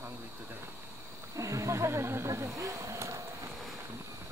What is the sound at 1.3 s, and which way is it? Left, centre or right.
Speech, right.